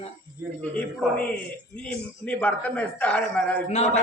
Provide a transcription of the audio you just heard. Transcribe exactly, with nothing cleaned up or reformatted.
ఇప్పుడు నీ నీ నీ భర్త మెస్తాడే మరి. నా.